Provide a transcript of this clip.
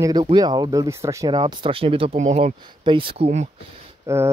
Někdo ujal, byl bych strašně rád, strašně by to pomohlo pejskům.